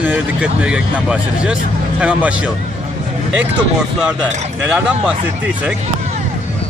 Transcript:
Nelere dikkat etmeleri gerektiğinden bahsedeceğiz. Hemen başlayalım. Ektomorflarda nelerden bahsettiysek.